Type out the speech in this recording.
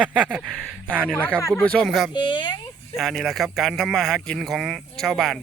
นี่แหละครับคุณผู้ชมครับ เอง นี่แหละครับการทำมาหากินของชาวบ้าน